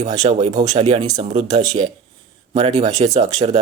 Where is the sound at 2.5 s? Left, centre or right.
Right.